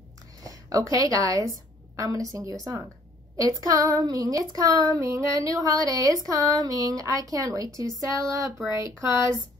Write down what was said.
Okay, guys, I'm going to sing you a song. It's coming, it's coming, a new holiday is coming. I can't wait to celebrate, 'cause.